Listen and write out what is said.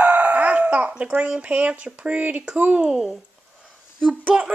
I thought the green pants were pretty cool. You bought